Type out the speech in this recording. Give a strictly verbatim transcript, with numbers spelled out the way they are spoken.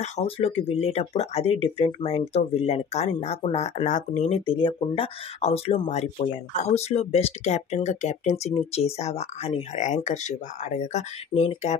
హౌస్లోకి వెళ్ళేటప్పుడు అదే డిఫరెంట్ మైండ్తో వెళ్ళాను. కానీ నాకు నా నాకు నేనే తెలియకుండా హౌస్లో మారిపోయాను. హౌస్లో బెస్ట్ కెప్టెన్గా కెప్టెన్సీ నువ్వు చేసావా అని యాంకర్ శివ అడగగా, నేను క్యాప్.